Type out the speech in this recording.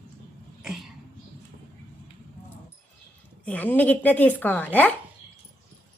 అన్ని గిట్నే తీసుకోవాలి.